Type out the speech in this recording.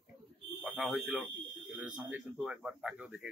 কথা হয়েছিল ছেলেদের সঙ্গে, কিন্তু একবার তাকেও দেখে।